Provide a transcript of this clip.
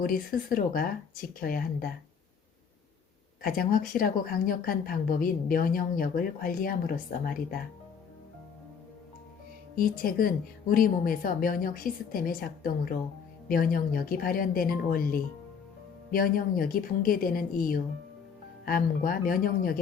우리 스스로가 지켜야 한다. 가장 확실하고 강력한 방법인 면역력을 관리함으로써 말이다. 이 책은 우리 몸에서 면역 시스템의 작동으로 면역력이 발현되는 원리, 면역력이 붕괴되는 이유, 암과 면역력의